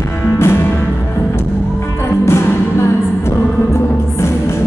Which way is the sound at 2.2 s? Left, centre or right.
Left.